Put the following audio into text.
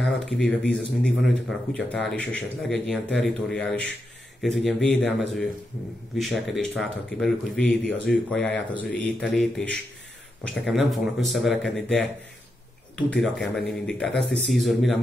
Kivéve víz, az mindig van előttük, mert a kutyatál is esetleg egy ilyen territoriális, illetve egy ilyen védelmező viselkedést válthat ki belőlük, hogy védi az ő kajáját, az ő ételét, és most nekem nem fognak összeverekedni, de tutira kell menni mindig. Tehát ezt is Caesar Milan.